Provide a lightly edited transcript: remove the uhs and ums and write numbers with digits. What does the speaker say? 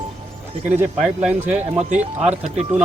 એક એની જે પાઇપલાઇન છે એમાંથી R32.